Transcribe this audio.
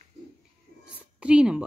3 number.